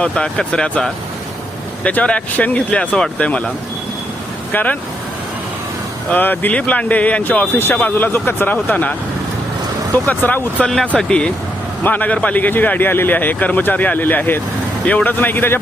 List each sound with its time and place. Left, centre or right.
0.0 s speech: centre
4.5 s speech: left
6.1 s speech: left
10.6 s speech: centre
11.8 s speech: left